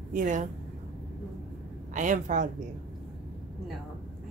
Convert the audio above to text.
You know, I am proud of you. No.